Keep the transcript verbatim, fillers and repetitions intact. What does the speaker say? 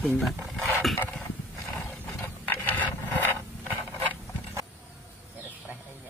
ទិញបាត់។